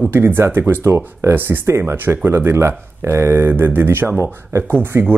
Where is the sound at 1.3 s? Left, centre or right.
Right.